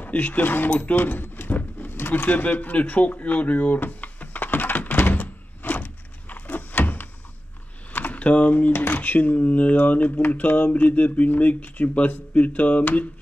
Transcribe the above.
İşte bu motor bu sebeple çok yoruyor. Tamir için, yani bunu tamir edebilmek için basit bir tamir.